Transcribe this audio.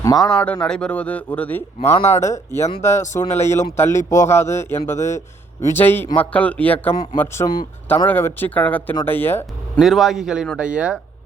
மாநாடு நடைபெறுவது உறுதி. மாநாடு எந்த சூழ்நிலையிலும் தள்ளி போகாது என்பது விஜய் மக்கள் இயக்கம் மற்றும் தமிழக வெற்றி கழகத்தினுடைய நிர்வாகிகளினுடைய.